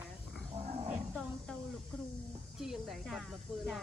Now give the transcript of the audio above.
តាក់ទងទៅលោកគ្រូ ជាងដែលគាត់មកធ្វើ។